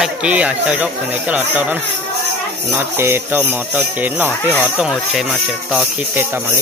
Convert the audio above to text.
Kib xyaw zaub qhwv ntawd coj los rau no. No ces rau mov rau ces noj xwb, ho rooj hauv tsev mas tseem tos khi tes tas mam li.